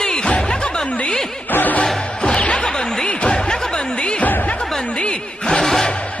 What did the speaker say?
नाकाबंदी, नाकाबंदी, नाकाबंदी, नाकाबंदी।